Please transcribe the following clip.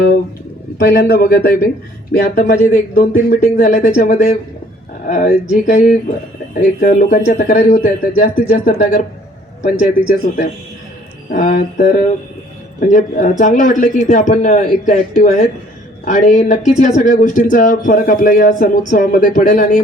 पहिल्यांदा बघत आहे मी. मी आता माझे एक दोन तीन मिटिंग झाल्या, त्याच्यामध्ये जी काही एक लोकांच्या तक्रारी होत्या त्या जास्तीत जास्त नगर पंचायतीच्याच होत्या. तर म्हणजे चांगलं वाटलं की इथे आपण इतकं ॲक्टिव्ह आहेत आणि नक्कीच या सगळ्या गोष्टींचा फरक आपल्या या सण उत्सवामध्ये पडेल आणि.